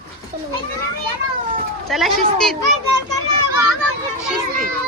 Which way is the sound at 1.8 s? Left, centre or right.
Centre.